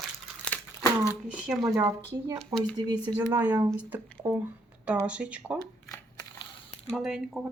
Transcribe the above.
Так, і ще малявки є. Ось дивіться, взяла я ось таку пташечку маленького.